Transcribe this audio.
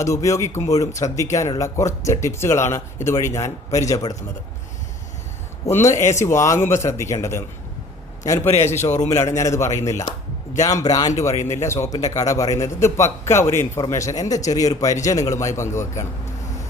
അത് ഉപയോഗിക്കുമ്പോഴും ശ്രദ്ധിക്കാനുള്ള കുറച്ച് ടിപ്സുകളാണ് ഇതുവഴി ഞാൻ പരിചയപ്പെടുത്തുന്നത്. ഒന്ന്, AC വാങ്ങുമ്പോൾ ശ്രദ്ധിക്കേണ്ടത്. ഞാനിപ്പോൾ ഒരു AC ഷോറൂമിലാണ്, ഞാനത് പറയുന്നില്ല, ഞാൻ ബ്രാൻഡ് പറയുന്നില്ല, ഷോപ്പിന്റെ കട പറയുന്നത്. ഇത് പക്ക ഒരു ഇൻഫർമേഷൻ, എന്റെ ചെറിയൊരു പരിചയം നിങ്ങളുമായി പങ്കുവെക്കുകയാണ്.